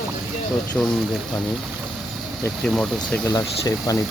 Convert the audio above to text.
প্রচণ্ড পানি। একটি মোটরসাইকেল আসছে পানি।